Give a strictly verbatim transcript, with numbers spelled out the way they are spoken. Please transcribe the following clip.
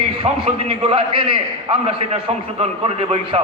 সংশোধনীগুলো এনে আমরা সেটা সংশোধন করে দেবো ইনশাআল্লাহ।